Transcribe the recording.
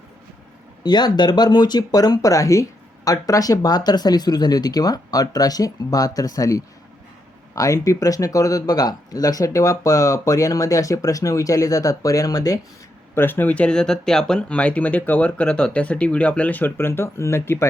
या दरबार मूव्हची परंपरा ही 1872 साली सुरू झाली होती किंवा 1872 साली. IMP प्रश्न करत होत बघा, लक्षात ठेवा. पर्यायांमध्ये असे प्रश्न विचारले जातात, पर्यायांमध्ये प्रश्न विचारले जातात, ते आपण माहितीमध्ये कव्हर करत आहोत. त्यासाठी व्हिडिओ आपल्याला शेवटपर्यंत नक्की पाहिजे.